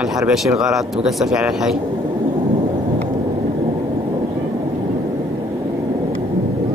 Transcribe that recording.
الحرب 20 غارات مكثفة على الحي.